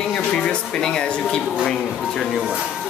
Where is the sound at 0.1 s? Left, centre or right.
Centre.